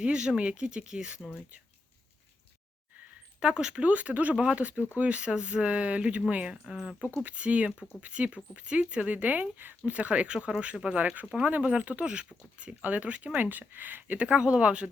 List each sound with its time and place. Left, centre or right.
0.0 s speech: centre
3.4 s speech: centre